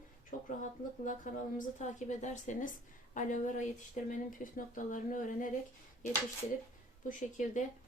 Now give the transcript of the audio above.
Çok rahatlıkla kanalımızı takip ederseniz aloe vera yetiştirmenin püf noktalarını öğrenerek yetiştirip bu şekilde.